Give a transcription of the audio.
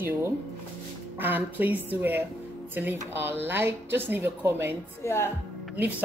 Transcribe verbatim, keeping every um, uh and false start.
And please do it to leave a like, just leave a comment. Yeah. Leave.